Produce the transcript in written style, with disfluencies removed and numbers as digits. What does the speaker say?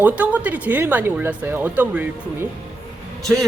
어떤 것들이 제일 많이 올랐어요? 어떤 물품이? 제일